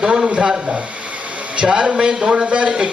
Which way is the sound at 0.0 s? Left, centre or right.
Right.